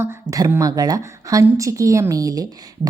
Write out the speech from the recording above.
ಧರ್ಮಗಳ ಹಂಚಿಕೆಯ ಮೇಲೆ.